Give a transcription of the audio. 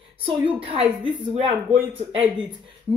So you guys, this is where I'm going to end it.